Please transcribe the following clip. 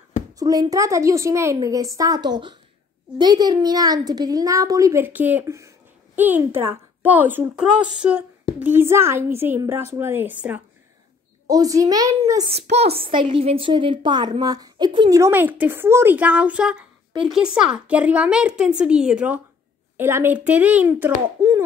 Sull'entrata di Osimhen, che è stato determinante per il Napoli perché entra poi sul cross di Hysaj, mi sembra, sulla destra. Osimhen sposta il difensore del Parma e quindi lo mette fuori causa perché sa che arriva Mertens dietro e la mette dentro.